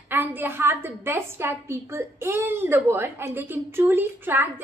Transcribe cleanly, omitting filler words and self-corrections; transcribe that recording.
And they have the best cat people in the world, and they can truly track the